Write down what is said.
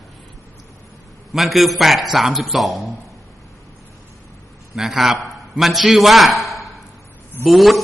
มันคือ FAT 32 นะครับ มันชื่อว่า boot.